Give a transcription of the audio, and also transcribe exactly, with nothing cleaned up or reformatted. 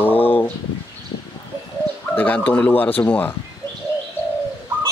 Oh, kita gantung di luar semua.